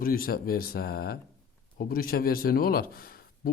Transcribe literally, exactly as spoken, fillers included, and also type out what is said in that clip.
Biri yükə versə, o biri yükə versə nə olar? Bu.